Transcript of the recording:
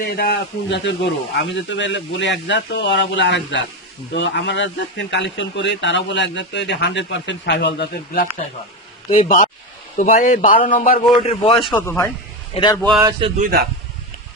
এটা কোন জাতের গরু? আমি যেতে বলি এক জাত, তো ওরা বলে আরেক জাত। তো আমরা জাত কালেকশন করি, তারা বলে এক জাত। তো এটা 100% সাহিওয়াল জাতের, ব্ল্যাক সাহিওয়াল। তো ভাই, এই 12 নম্বর গরুটির বয়স কত ভাই? এটার বয়স 2 দাঁত।